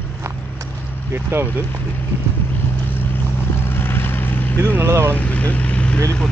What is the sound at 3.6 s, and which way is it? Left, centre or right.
Vehicle, left.